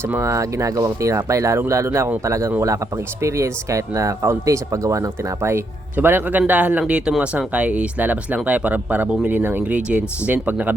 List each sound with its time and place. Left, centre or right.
0.2 s speech: right